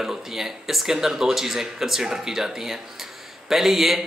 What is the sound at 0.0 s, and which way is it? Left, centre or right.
A man's voice, centre.